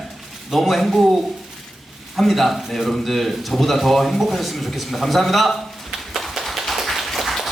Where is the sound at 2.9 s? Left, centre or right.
Centre.